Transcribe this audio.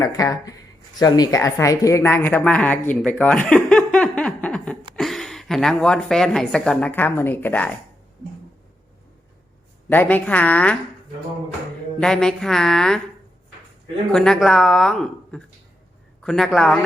นะคะ ช่วงนี้ก็อาศัยเพลงนางให้ทำมาหากินไปก่อน ให้นางวอนแฟนให้ซะก่อนนะคะมื้อนี้ก็ได้ ได้ไหมคะ เดี๋ยวลองดูกันเด้อ ได้ไหมคะ ก็ยัง คุณนักร้อง คุณนักร้อง